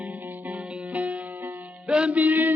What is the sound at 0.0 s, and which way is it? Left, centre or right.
Music, right.